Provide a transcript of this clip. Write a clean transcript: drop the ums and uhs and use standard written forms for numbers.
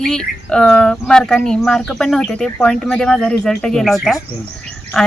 मार्कांनी, mark पण नव्हते ते, पॉईंटमध्ये माझा रिझल्ट गेला होता.